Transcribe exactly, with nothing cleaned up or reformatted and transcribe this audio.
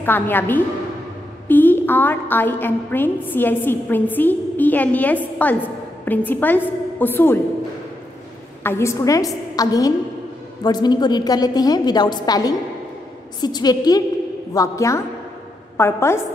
कामयाबी। P R I N prin, C I C princi, P L E S ples, principles उसूल। आइए students, again words meaning को read कर लेते हैं without spelling. Situated वाक़या, purpose.